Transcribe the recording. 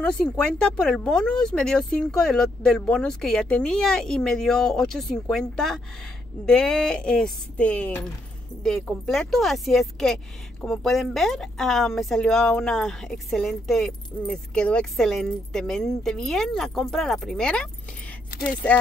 1.50 por el bonus, me dio 5 del bonus que ya tenía y me dio 8.50 de completo. Así es que, como pueden ver, me salió a una excelente, me quedó excelentemente bien la compra, la primera. Entonces,